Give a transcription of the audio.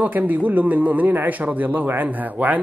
هو كان بيقول لأم المؤمنين عائشة رضي الله عنها وعن.